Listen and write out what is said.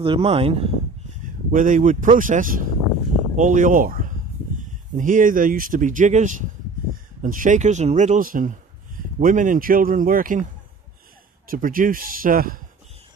The mine where they would process all the ore. And here there used to be jiggers and shakers and riddles and women and children working to produce.